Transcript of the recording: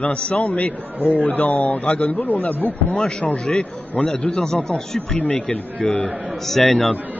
Vincent, mais dans Dragon Ball, on a beaucoup moins changé. On a de temps en temps supprimé quelques scènes un